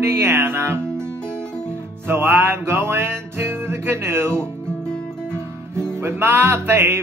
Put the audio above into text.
Indiana. So I'm going to the canoe with my favorite.